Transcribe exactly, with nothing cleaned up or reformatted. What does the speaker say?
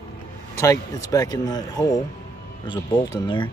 Tight, it's back in the hole. There's a bolt in there.